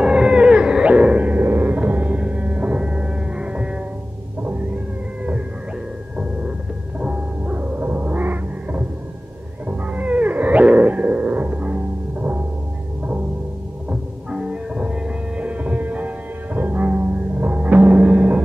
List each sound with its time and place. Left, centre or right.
0.0 s whale vocalization: centre
7.0 s music: centre
9.7 s cat: right
13.8 s music: centre